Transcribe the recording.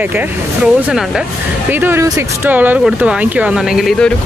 ഒക്കെ ഫ്രോസൺ ഉണ്ട്. അപ്പോൾ ഇതൊരു $6 കൊടുത്ത് വാങ്ങിക്കുകയാണെന്നുണ്ടെങ്കിൽ ഇതൊരു